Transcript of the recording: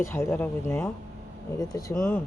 잘 자라고 있네요. 이것도 지금.